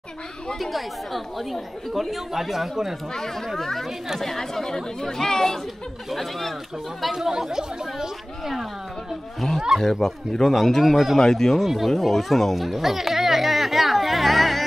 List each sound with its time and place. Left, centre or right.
0.6 s speech: centre
3.5 s speech: centre
6.0 s speech: centre
7.1 s speech: centre
9.4 s speech: centre
11.1 s speech: centre
11.6 s speech: centre
12.5 s a sound: centre